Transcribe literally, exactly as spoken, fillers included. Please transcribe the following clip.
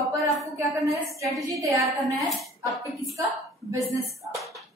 Proper आपको क्या करना है, स्ट्रेटजी तैयार करना है आपके किसका, बिजनेस का।